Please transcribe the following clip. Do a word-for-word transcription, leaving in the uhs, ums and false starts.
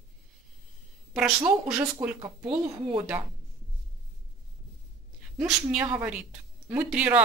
Прошло уже сколько? Полгода. Муж мне говорит, мы три раза.